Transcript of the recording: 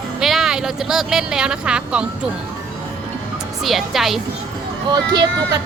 ไม่ได้เราจะเลิกเล่นแล้วนะคะ กล่องจุ่ม เสียใจ โอ้คีบตุ๊ก